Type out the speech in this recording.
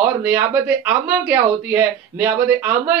और नियाबत आमा क्या होती है? नियाबत आमा।